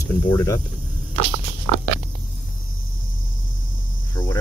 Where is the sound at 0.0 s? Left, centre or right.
Centre.